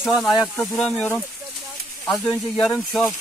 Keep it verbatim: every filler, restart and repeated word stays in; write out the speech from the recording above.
Şu an ayakta duramıyorum. Az önce yarım çuval.